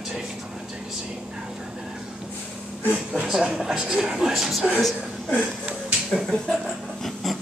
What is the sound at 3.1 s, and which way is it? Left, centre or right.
Speech, centre.